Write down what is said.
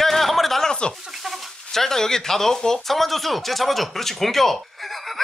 야야, 한 마리 날라갔어. 자, 일단 여기 다 넣었고 상만조수 쟤 잡아줘. 그렇지, 공격.